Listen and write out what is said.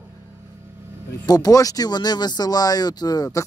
По пошті вони висилають. Так.